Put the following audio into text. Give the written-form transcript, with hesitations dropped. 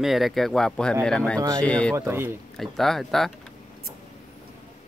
Mire qué guapo se mira Menchito. Ahí está, ahí está.